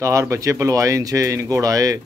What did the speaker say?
ताहर बच्चे पलवाए इनसे, इनको उड़ाए।